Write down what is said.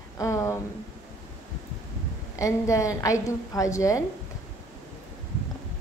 And then I do pageant.